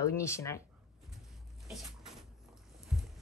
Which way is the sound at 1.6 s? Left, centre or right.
Centre.